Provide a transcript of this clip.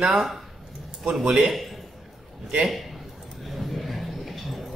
Pun boleh. Okey.